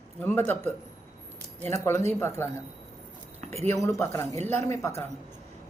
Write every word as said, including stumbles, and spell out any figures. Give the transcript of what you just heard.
ரொம்ப தப்பு. ஏன்னா குழந்தையும் பார்க்குறாங்க, பெரியவங்களும் பார்க்குறாங்க, எல்லாருமே பார்க்குறாங்க.